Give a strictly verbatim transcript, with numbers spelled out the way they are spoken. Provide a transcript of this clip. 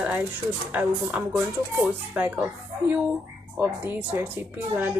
I should I will, I'm going to post like a few of these recipes when I do.